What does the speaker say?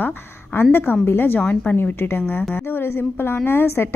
அந்த கம்பியில் ஜாயின் பண்ணி விட்டுட்டேங்க. இது ஒரு சிம்பிளான செட்.